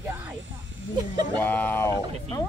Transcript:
Wow.